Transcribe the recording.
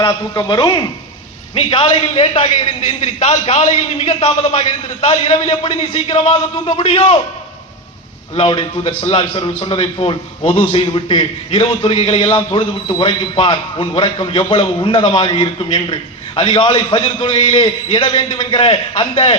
தூக்கம் வரும்? நீ காலையில் லேட்டாக இருந்து எந்திரித்தால், காலையில் நீ மிக தாமதமாக எழுந்திருத்தால் இரவில் எப்படி நீ சீக்கிரமாக தூங்க முடியும்? அல்லாஹ்வுடைய தூதர் ஸல்லல்லாஹு அலைஹி வஸல்லம் சொன்னதை போல் ஒது செய்துவிட்டு இரவு தொழுகைகளை எல்லாம் தொழுது விட்டு உறங்கிப்பார், உன் உறக்கம் எவ்வளவு உன்னதமாக இருக்கும் என்று. அதிகாலை ஃபஜ்ர் தொழுகையிலே எழ வேண்டும் என்கிற அந்த